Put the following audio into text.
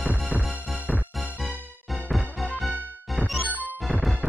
(no speech)